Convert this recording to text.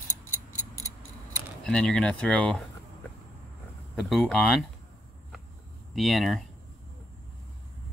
And then you're gonna throw the boot on the inner.